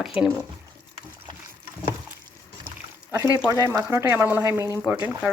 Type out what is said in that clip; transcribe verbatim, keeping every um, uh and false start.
মাখিয়ে নেব। আসলে এই পর্যায়ে মাখানোটাই আমার মনে হয় মেইন ইম্পর্টেন্ট, কারণ।